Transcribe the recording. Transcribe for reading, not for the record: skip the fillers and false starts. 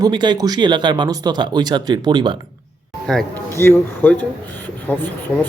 ভূমিকায় খুশি এলাকার মানুষ তথা ওই ছাত্রীর পরিবার। হ্যাঁ, কি হয়েছে সমস্যা?